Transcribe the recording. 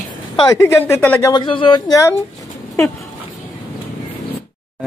Ay, ganti talaga magsusuot niyan.